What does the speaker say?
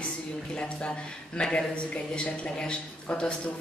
Készüljünk, illetve megelőzzük egy esetleges katasztrófát.